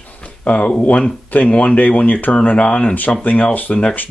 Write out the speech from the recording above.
One thing one day when you turn it on and something else the next